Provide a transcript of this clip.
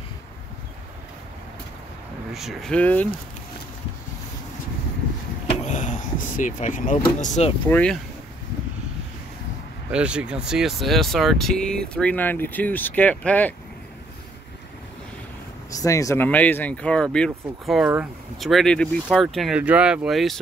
There's your hood. Let's see if I can open this up for you. As you can see, it's the SRT 392 Scat Pack. This thing's an amazing car, beautiful car. It's ready to be parked in your driveway, so